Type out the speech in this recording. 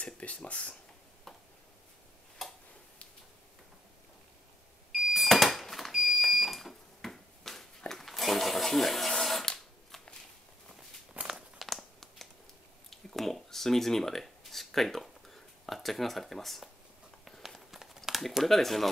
設定してます。はい、こういう形になります。結構もう隅々までしっかりと圧着がされてます。で、これがですね、